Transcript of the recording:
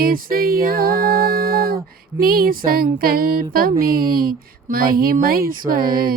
యేసయ్యా, నీ సంకల్పమే మహిమైశ్వర్యము.